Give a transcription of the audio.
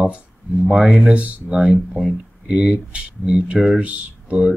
Of minus 9.8 meters per